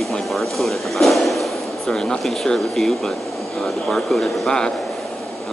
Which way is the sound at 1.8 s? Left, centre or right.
Centre.